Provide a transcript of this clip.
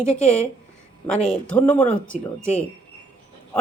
নিজেকে মানে ধন্য মনে হচ্ছিল যে।